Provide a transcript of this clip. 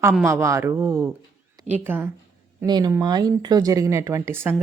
అమ్మవారు. ఇక నేను మా ఇంట్లో జరిగినటువంటి.